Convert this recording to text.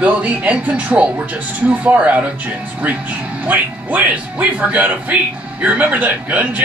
Ability and control were just too far out of Jin's reach. Wait, Wiz, we forgot a feat. You remember that gun